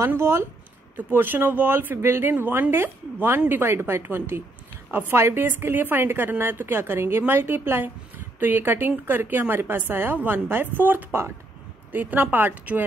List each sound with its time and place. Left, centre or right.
0.0 s speech: right
0.9 s a woman's voice: right